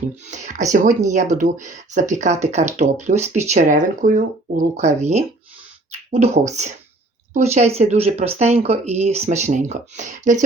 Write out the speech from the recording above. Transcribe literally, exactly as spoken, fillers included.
А сьогодні я буду запікати картоплю з підчеревинкою у рукаві у духовці. Получається дуже простенько і смачненько. Для цього